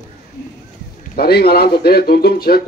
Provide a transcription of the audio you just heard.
ད་རིང་ང་རང་ཚོ་འདིར་འདུ་འཛོམས་བྱེད།